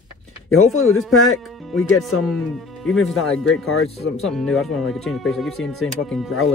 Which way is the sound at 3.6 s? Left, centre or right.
Left.